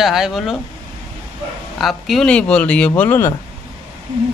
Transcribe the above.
हाय बोलो। आप क्यों नहीं बोल रही हो, बोलो ना।